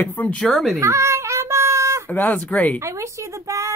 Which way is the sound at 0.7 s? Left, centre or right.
Right.